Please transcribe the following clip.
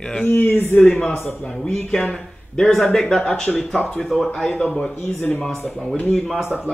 Easily Master Plan. We can. There's a deck that actually topped without either, but easily Master Plan. We need Master Plan.